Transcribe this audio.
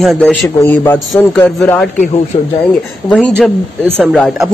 दर्शकों, ये बात सुनकर विराट के होश उड़ जाएंगे। वहीं जब सम्राट अपने